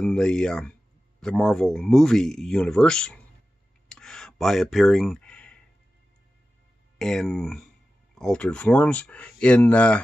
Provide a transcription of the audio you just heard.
In the Marvel movie universe by appearing in altered forms in